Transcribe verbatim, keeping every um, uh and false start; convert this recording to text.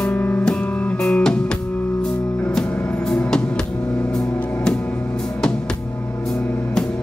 (no speech)